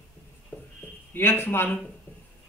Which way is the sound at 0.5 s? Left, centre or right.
Left.